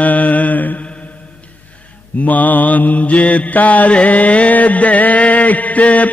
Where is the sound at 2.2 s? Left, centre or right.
Left.